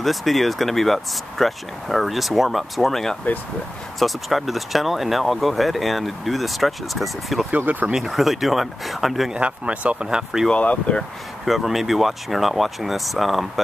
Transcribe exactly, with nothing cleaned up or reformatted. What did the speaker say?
This video is gonna be about stretching, or just warm-ups, warming up basically. So subscribe to this channel, and now I'll go ahead and do the stretches, because it'll feel good for me to really do them. I'm, I'm doing it half for myself and half for you all out there, whoever may be watching or not watching this. Um, but